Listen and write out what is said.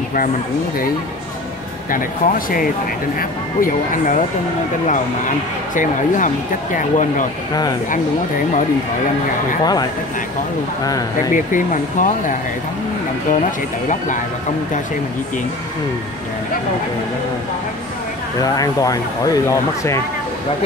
Và mình cũng có thể cài đặt khóa xe tại trên app. Ví dụ anh ở trên lầu mà anh xe mà ở dưới hầm chết cha quên rồi, thì anh cũng có thể mở điện thoại lên cài khóa lại, lại khóa luôn. Đặc biệt khi mà anh khóa là hệ thống động cơ nó sẽ tự lóc lại và không cho xe mình di chuyển. Vậy là an toàn, khỏi bị lo mất xe.